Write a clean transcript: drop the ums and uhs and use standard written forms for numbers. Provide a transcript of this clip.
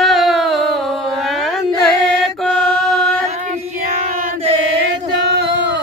अंधे को अखियां दे दो।